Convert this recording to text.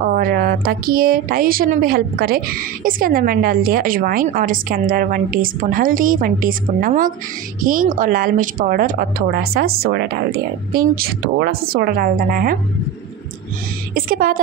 और ताकि ये डाइजेशन में भी हेल्प करे। इसके अंदर मैंने डाल दिया अजवाइन और इसके अंदर 1 टीस्पून हल्दी, 1 टीस्पून नमक, हींग और लाल मिर्च पाउडर और थोड़ा सा सोडा डाल दिया, पिंच थोड़ा सा सोडा डाल देना है। इसके बाद।